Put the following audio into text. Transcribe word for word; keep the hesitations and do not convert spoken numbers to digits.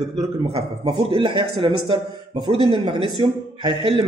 الهيدروكلوريك المخفف. المفروض إيه اللي هيحصل يا مستر؟ المفروض ان المغنيسيوم هيحل.